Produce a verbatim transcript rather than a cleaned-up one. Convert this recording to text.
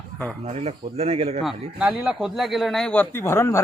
नालीला खोदलं नाही गेलं का हा, खाली? नालीला खोदल्या गेलं नाही, वरती भरण भर.